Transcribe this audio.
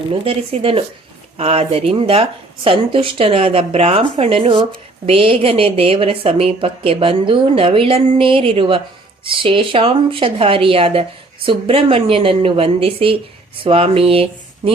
ಧರಿಸಿದನು. ಆದ್ದರಿಂದ ಸಂತುಷ್ಟನಾದ ಬ್ರಾಹ್ಮಣನು ಬೇಗನೆ ದೇವರ ಸಮೀಪಕ್ಕೆ ಬಂದು ನವಿಲನ್ನೇರಿರುವ ಶೇಷಾಂಶಧಾರಿಯಾದ ಸುಬ್ರಹ್ಮಣ್ಯನನ್ನು ವಂದಿಸಿ, ಸ್ವಾಮಿಯೇ,